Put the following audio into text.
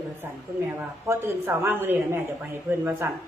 ว่าซั่นคุณแม่ว่าพอตื่นเช้ามามื้อนี้นะแม่จะไปให้เพิ่นว่าซั่น